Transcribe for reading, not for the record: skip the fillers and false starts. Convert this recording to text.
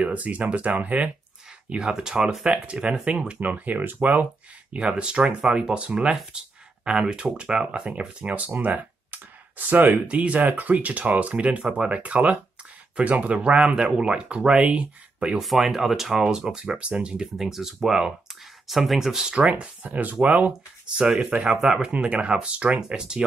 That's these numbers down here. You have the tile effect, if anything, written on here as well. You have the strength value bottom left, and we've talked about, I think, everything else on there. So these creature tiles can be identified by their colour. For example, the ram, they're all light grey, but you'll find other tiles obviously representing different things as well. Some things have strength as well. So if they have that written, they're going to have strength, STR.